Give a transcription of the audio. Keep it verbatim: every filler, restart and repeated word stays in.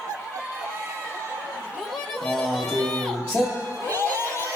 하나, 둘, 셋.